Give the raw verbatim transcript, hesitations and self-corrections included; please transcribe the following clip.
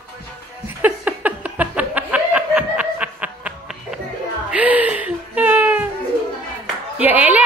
يا آلاء.